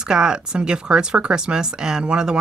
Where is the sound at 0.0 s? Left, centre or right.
Centre.